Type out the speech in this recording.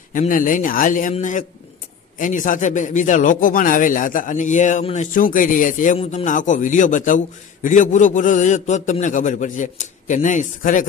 એમને લઈને હાલ એમને એક એની સાથે બીજા લોકો પણ આવેલા હતા અને એ અમને શું કહી રહ્યા છે એ હું તમને આખો વિડીયો બતાવું. વિડીયો પૂરો પૂરો જોજો તો જ તમને ખબર પડશે કે નહીં ખરેખર.